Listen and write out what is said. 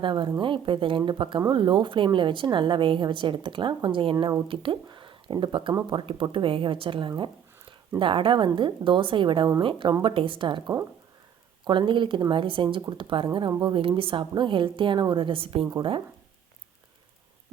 தான் வருங்க. இப்போ இதை ரெண்டு பக்கமும் லோ ஃப்ளேமில் வச்சு நல்லா வேக வச்சு எடுத்துக்கலாம். கொஞ்சம் எண்ணெய் ஊற்றிட்டு ரெண்டு பக்கமும் புரட்டி போட்டு வேக வச்சிடலாங்க. இந்த அடை வந்து தோசையை விடவுமே ரொம்ப டேஸ்ட்டாக இருக்கும். குழந்தைகளுக்கு இது மாதிரி செஞ்சு கொடுத்து பாருங்கள், ரொம்ப விரும்பி சாப்பிடும். ஹெல்த்தியான ஒரு ரெசிபியும் கூட.